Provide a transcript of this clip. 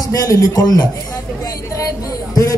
Bien l'école là? Oui, très bien. Très.